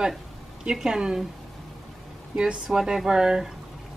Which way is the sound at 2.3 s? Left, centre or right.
Centre.